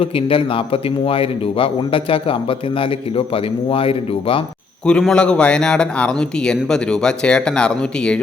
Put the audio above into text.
Quintal 43,000 രൂപ. ഉണ്ടച്ചാക്ക് 54 kilo 13,000 രൂപ. കുരുമുളക് വയനാടൻ 680 രൂപ. ചേട്ടൻ 670.